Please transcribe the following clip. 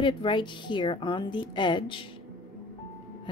Put it right here on the edge.